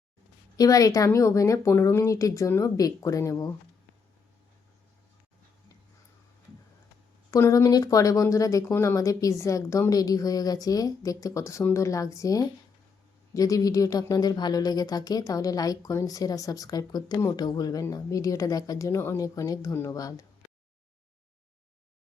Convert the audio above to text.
এবার এটা আমি ওভেনে 15 মিনিটের জন্য বেক করে নেব। 15 মিনিট পরে বন্ধুরা দেখুন আমাদের পিৎজা একদম রেডি হয়ে গেছে। দেখতে কত সুন্দর লাগছে। যদি ভিডিওটা আপনাদের ভালো লেগে থাকে তাহলে like, comment, share আর সাবস্ক্রাইব করতে মোটেও ভুলবেন না। ভিডিওটা দেখার জন্য অনেক অনেক ধন্যবাদ।